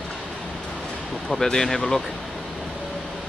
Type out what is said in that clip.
We'll pop out there and have a look.